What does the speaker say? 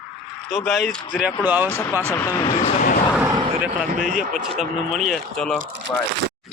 તો ગાઈઝ, રેકડો આવે છે પાછળ, તમે જોઈ શકો છો. રેકડા બેસીએ પછી તમને મળીએ. ચલો, બાય.